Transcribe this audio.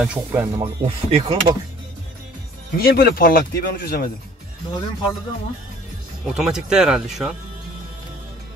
Ben çok beğendim. Bak. Of, ekranı bak. Niye böyle parlak diye ben onu çözemedim. Daha demin parladı ama. Otomatikte herhalde şu an.